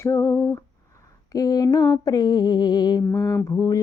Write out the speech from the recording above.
છો, કેનો પ્રેમ ભૂલ.